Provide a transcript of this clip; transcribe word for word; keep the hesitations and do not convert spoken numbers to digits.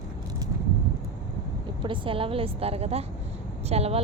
ఇప్పుడు సెలవులు ఇస్తారు కదా, సెలవులు.